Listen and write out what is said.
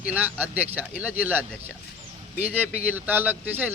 ಅಧ್ಯಕ್ಷ ಇಲ್ಲ ಜಿಲ್ಲಾಧ್ಯಕ್ಷ, BJPಗೆ ಇಲ್ಲಿ ತಾಲೂಕು ಅಧ್ಯಕ್ಷ ಇಲ್ಲ.